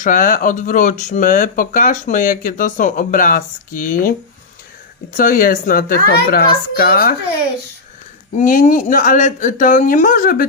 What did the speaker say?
Odwróćmy, pokażmy, jakie to są obrazki. I co jest na tych obrazkach. Niszczysz. Nie, nie, no ale to nie może być.